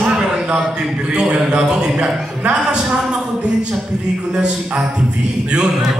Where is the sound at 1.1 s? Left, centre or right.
Right.